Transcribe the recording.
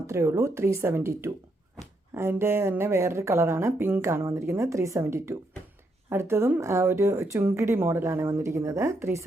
മാത്രമേ ഉള്ളൂ, 372. അതിന്റെ തന്നെ വേറൊരു കളറാണ്, പിങ്കാണ് വന്നിരിക്കുന്നത്, 372. അടുത്തതും ഒരു ചുങ്കിടി മോഡലാണ് വന്നിരിക്കുന്നത്, 3.